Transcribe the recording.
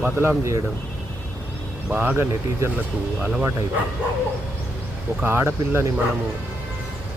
బదలాం చేయడం బాగా నెటిజన్లకు అలవాటైపోయింది. ఒక ఆడపిల్లని మనము.